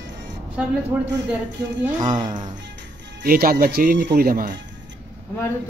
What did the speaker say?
सबने थोड़ी थोड़ी दे रखी होगी है। हाँ, एक आध बच्चे जिनकी पूरी जमा है। हमारे।